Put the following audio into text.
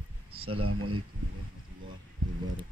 Assalamualaikum warahmatullahi wabarakatuh.